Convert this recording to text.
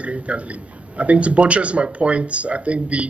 Significantly. I think to buttress my point, I think the